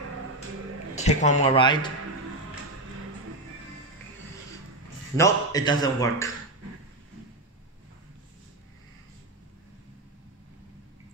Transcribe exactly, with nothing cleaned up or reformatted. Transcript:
Take one more ride. Nope, it doesn't work.